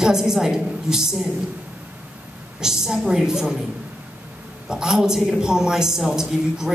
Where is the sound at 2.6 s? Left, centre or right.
Centre.